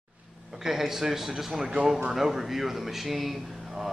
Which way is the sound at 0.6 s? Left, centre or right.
Centre.